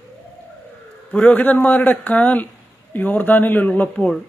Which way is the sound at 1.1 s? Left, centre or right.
Centre.